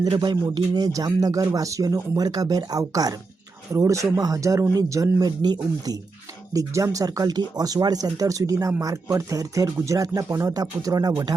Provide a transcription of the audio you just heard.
નરેન્દ્રભાઈ મોદીને જામનગરવાસીઓનો ઉમળકાભેર આવકાર. રોડ શોમાં હજારોની જનમેદની ઉમટી. દિગ્જામ સર્કલથી ઓસવાળ સેન્ટર સુધીના માર્ગ પર ઠેર ઠેર ગુજરાતના પનોતા પુત્રોના.